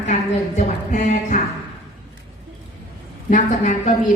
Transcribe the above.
การเงินจังหวัดแพร่ค่ะ นอกจากนั้นก็มี